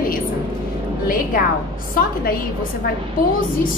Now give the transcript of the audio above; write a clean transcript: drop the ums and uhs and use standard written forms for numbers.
Beleza. Legal. Só que daí você vai posicionar.